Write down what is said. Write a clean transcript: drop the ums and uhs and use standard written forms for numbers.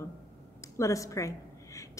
Let us pray.